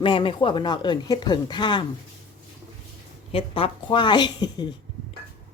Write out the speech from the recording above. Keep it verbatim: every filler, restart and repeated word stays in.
แม่แม่ครัวบ้านนอกเอิ้นเห็ดเผิ่งท่าม เห็ดตับควาย